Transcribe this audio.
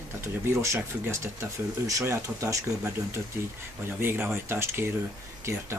Tehát, hogy a bíróság függesztette föl, ő saját hatáskörbe döntött így, vagy a végrehajtást kérő kérte.